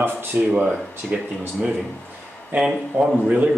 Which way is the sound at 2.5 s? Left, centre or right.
Right.